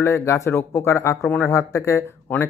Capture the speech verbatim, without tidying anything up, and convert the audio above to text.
গাছে রোগ পোকার আক্রমণের হাত থেকে অনেক।